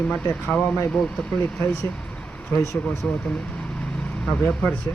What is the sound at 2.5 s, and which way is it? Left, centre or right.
Speech, left.